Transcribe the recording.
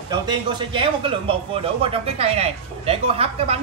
Đầu tiên cô sẽ chéo một cái lượng bột vừa đủ vào trong cái khay này để cô hấp cái bánh.